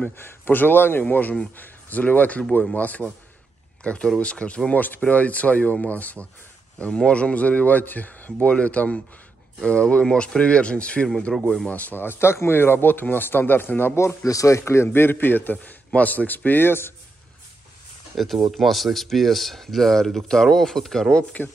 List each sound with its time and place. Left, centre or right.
0.2 s a man's voice: left
11.3 s speech: centre
11.7 s a man's voice: left
13.9 s speech: left
14.6 s a man's voice: left
18.1 s speech: centre